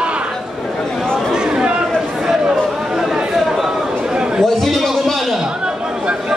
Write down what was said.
Waziri Magomana.